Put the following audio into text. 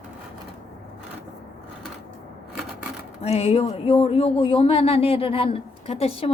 예, 요만한 애를 한 갖다 심어.